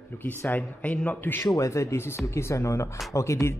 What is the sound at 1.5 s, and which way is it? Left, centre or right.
Speech, left.